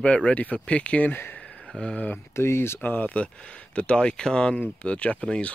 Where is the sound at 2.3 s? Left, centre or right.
Left.